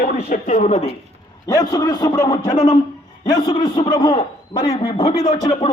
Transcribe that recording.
దేవుని శక్తి ఉన్నది. యేసుక్రీస్తు ప్రభు జననం, యేసుక్రీస్తు ప్రభు మరి భూమి మీద వచ్చినప్పుడు.